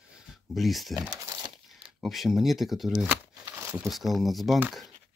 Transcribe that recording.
Блистеры. В общем, монеты, которые выпускал Нацбанк.